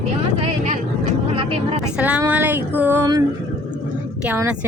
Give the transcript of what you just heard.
আসসালামু আলাইকুম, কেমন আছেন?